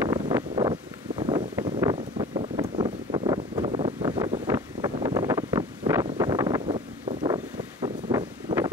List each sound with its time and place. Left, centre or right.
0.0 s wind: centre
4.5 s wind noise: centre
7.8 s wind: centre